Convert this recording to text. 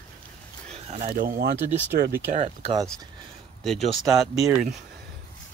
And I don't want to disturb the carrot because they just start bearing.